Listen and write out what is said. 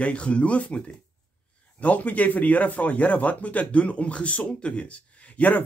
Jy geloof moet hê. Dalk moet jy vir die Here vra, Here, wat moet ek doen om gesond te wees? Here,